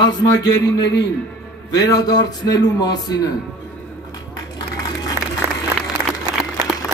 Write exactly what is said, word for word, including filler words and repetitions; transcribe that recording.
Ռազմագերիներին վերադարձնելու մասին է։